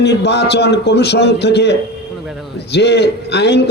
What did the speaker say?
নির্বাচন কমিশন থেকে যে আইন।